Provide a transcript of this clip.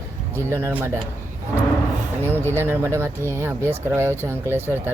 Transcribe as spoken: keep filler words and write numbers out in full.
જિલ્લો નર્મદા. અને હું જિલ્લા નર્મદામાંથી અહીંયા અભ્યાસ કરવા આવ્યો છું અંકલેશ્વર.